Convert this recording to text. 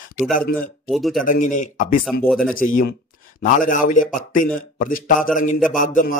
തുടർന്ന് പൊതുചടങ്ങിനെ അഭിസംബോധന ചെയ്യും. നാളെ രാവിലെ 10-ന് പ്രതിഷ്ഠാ ചടങ്ങിന്റെ ഭാഗമായി.